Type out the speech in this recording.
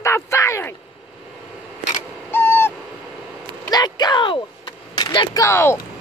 About firing! Let go! Let go!